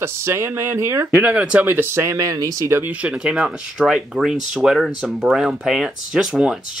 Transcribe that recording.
The Sandman here. You're not going to tell me the Sandman in ECW shouldn't have came out in a striped green sweater and some brown pants. Just once.